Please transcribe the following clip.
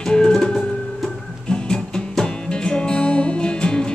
I don't.